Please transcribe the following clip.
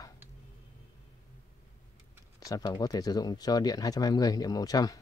Sản phẩm có thể sử dụng cho điện 220, điện 100.